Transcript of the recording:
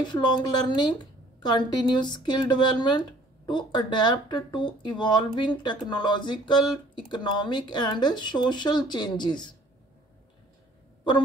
Lifelong learning, continuous skill development to adapt to evolving technological, economic and social changes.